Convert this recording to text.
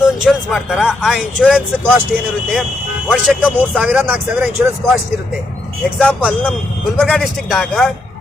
Insurance ಮಾಡ್ತಾರ. ಆ insurance cost ಏನಿರುತ್ತೆ, ವರ್ಷಕ್ಕೆ 3,000, 4,000 ಇನ್ಶೂರೆನ್ಸ್ ಕಾಸ್ಟ್ ಇರುತ್ತೆ. ಎಕ್ಸಾಂಪಲ್, ನಮ್ಮ ಗುಲ್ಬರ್ಗಾ ಡಿಸ್ಟಿಕ್ದಾಗ.